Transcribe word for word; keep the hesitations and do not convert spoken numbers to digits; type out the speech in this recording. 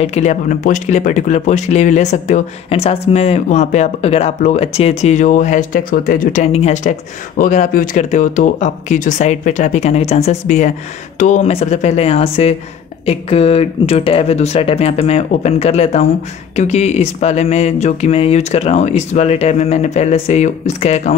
के लिए आप अपने पोस्ट के लिए, पर्टिकुलर पोस्ट के लिए भी ले सकते हो। एंड साथ में वहाँ पे आप अगर आप लोग अच्छी अच्छी जो हैशटैग्स होते हैं, जो ट्रेंडिंग हैशटैग्स, वो अगर आप यूज करते हो तो आपकी जो साइट पे ट्रैफिक आने के चांसेस भी है। तो मैं सबसे पहले यहाँ से एक जो टैब है, दूसरा टैब यहाँ पे मैं ओपन कर लेता हूँ, क्योंकि इस वाले में जो कि मैं यूज कर रहा हूँ, इस वाले टैब में मैंने पहले से ही इसका अकाउंट।